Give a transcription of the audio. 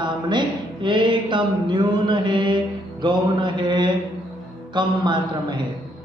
सामने एकदम न्यून है, गौण है, कम मात्रा में है।